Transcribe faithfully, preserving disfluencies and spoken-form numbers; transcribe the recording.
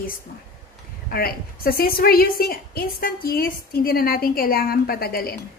Yeast mo. Alright. So, since we're using instant yeast, hindi na natin kailangan patagalin.